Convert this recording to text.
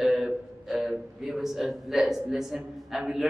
Gave us a lesson and we learned.